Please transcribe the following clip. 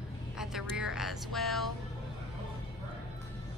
At the rear as well.